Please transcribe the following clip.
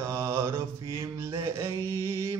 يعرف يملى أي.